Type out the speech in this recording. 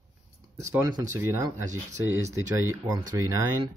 This phone in front of you now, as you can see, is the J139.